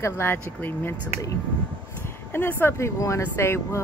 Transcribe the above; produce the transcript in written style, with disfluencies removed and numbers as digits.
Psychologically, mentally. And then some people want to say, well,